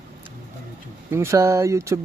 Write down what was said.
Yung sa YouTube.